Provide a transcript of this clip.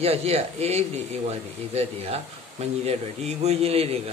ဒီကရှေ့က AX တွေ AY တွေ AZ တွေကမညီတဲ့အတွက်ဒီ equation လေးတွေက